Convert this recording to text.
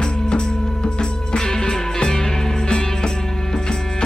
(no speech)